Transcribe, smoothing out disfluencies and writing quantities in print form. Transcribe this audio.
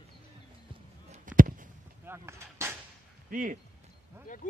Wie?